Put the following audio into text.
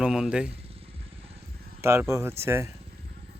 মন্দির। তারপর হচ্ছে।